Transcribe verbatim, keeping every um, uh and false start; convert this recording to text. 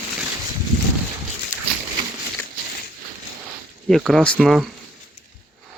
Якраз на.